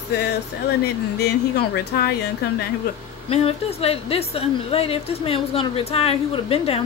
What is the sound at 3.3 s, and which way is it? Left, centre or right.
Speech, left.